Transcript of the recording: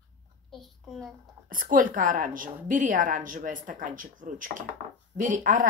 Сколько оранжевых? Бери оранжевый стаканчик в ручке. Бери оранжевый.